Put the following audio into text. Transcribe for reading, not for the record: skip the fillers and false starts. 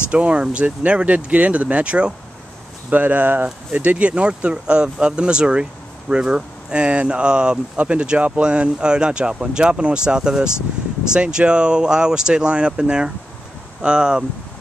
Storms. It never did get into the metro, but it did get north of the Missouri River and up into Joplin, or not Joplin. Joplin was south of us. St. Joe, Iowa state line up in there.